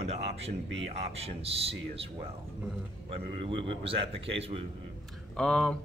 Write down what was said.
To option B, option C as well. I mean, was that the case?